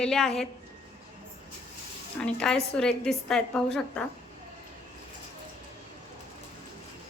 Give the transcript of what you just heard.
आहेत आणि काय सुरेख दिसत आहेत पाहू शकता.